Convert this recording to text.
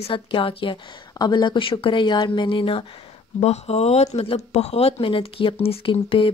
साथ क्या किया है। अब अल्लाह का शुक्र है यार, मैंने ना बहुत मतलब बहुत मेहनत की अपनी स्किन पे।